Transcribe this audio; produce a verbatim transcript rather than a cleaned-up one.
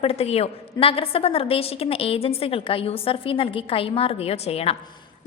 പ്പെടുത്തുകയോ നഗരസഭ നിർദ്ദേശിക്കുന്ന ഏജൻസികൾക്ക് യൂസർ ഫീ നൽകി കൈമാറുകയോ ചെയ്യണം.